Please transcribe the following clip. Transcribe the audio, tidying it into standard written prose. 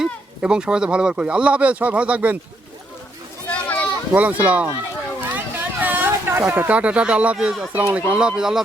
এবং সবাই ভালো ব্যবহার করি। আল্লাহ হাফেজ, সবাই ভালো থাকবেন। ওয়ালাইকুম সালাম। Tata tata tata, আল্লাহ হাফেজ, আসসালামু আলাইকুম, আল্লাহ হাফেজ, আল্লাহ।